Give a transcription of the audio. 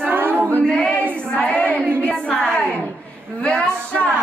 בני ישראל ממצרים, ועכשיו.